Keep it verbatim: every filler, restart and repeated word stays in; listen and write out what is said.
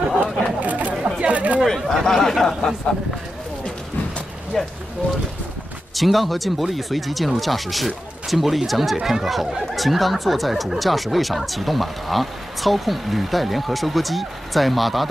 秦刚和金伯利随即进入驾驶室。金伯利讲解片刻后，秦刚坐在主驾驶位上启动马达，操控履带联合收割机，在马达的。